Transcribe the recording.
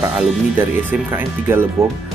Alumni dari SMKN 3 Lebong.